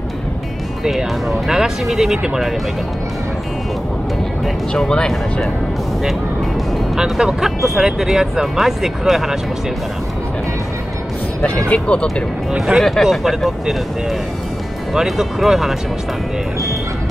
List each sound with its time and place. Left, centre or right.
1.5 s speech: centre
4.7 s speech: centre
7.0 s speech: centre
11.7 s speech: centre
12.5 s speech: centre
12.8 s speech: centre
15.0 s speech: centre